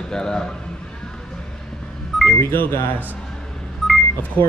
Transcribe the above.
That out. Here we go, guys. Of course.